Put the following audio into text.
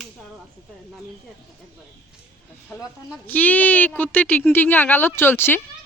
কি কুত্তি টিং টিং আগালত চলছে।